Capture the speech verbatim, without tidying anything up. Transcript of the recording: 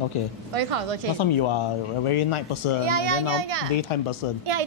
Okay. Very quite also change. Last time you are a very night person, and then now Yeah, yeah, yeah, yeah. daytime person. Yeah.